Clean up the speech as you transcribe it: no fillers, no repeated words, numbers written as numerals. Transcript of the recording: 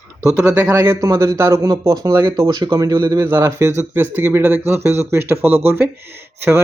তো উত্তরটা দেখার আগে তোমাদের যদি আরও কোনো প্রশ্ন লাগে তো অবশ্যই কমেন্টে বলে দেবে। যারা ফেসবুক পেজ থেকে ভিডিওটা দেখতেছো, ফেসবুক পেজটা ফলো করবে।